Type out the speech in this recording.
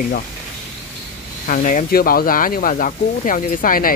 Rồi. Hàng này em chưa báo giá nhưng mà giá cũ theo những cái size này.